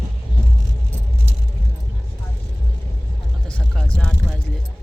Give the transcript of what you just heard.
आता सकाळचे 8 वाजले.